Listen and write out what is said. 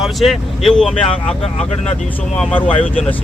આવશે એવું અમે આગળના દિવસોમાં અમારું આયોજન હશે.